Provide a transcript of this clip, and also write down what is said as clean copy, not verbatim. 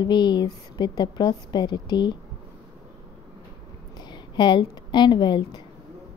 Always with the prosperity, health and wealth.